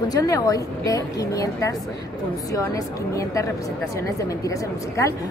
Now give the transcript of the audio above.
Función de hoy de 500 funciones, 500 representaciones de Mentiras el Musical.